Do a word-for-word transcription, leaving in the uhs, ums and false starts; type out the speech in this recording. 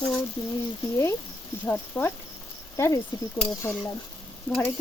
জিনিস দিয়েই ঝটপট একটা রেসিপি করে ফেললাম। ঘরে।